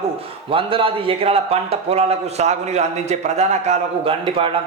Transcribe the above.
వందలాది ఎకరాల పంట పొలాలకు సాగునీరు అందించే ప్రధాన కాలువకు గండి పడడం.